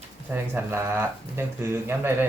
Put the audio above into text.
ใส่จั่งซั้นล่ะมันจั่งถูกยามได้ได้